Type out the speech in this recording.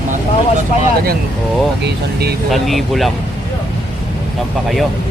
Bawas pa yan. Ganyan. Oo. Nag-1,000. 1,000 lang. Saan pa kayo?